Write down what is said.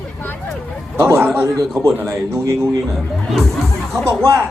เขาบ่นอะไรเขาบ่นอะไรงงงิงงงงิงอ่ะ เขาบอกว่า